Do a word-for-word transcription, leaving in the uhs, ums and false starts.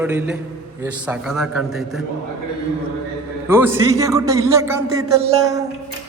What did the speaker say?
ನೋಡಿ ಇಲ್ಲಿ ಎಷ್ಟು ಸಖತ್ತಾಗಿ ಕಾಣ್ತೈತೆ. ಓ, ಸೀಗೆ ಗುಡ್ಡ ಇಲ್ಲೇ ಕಾಣ್ತೈತಲ್ಲ.